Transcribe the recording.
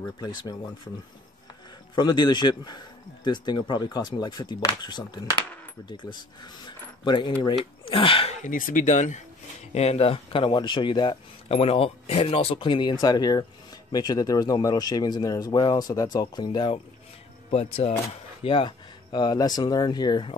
Replacement one from the dealership. This thing will probably cost me like 50 bucks or something ridiculous. But at any rate, it needs to be done, and kind of wanted to show you that. I went ahead and also cleaned the inside of here, made sure that there was no metal shavings in there as well, so that's all cleaned out. But yeah, lesson learned here.